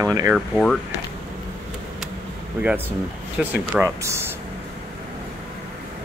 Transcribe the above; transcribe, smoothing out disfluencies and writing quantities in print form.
Island Airport. We got some ThyssenKrupps.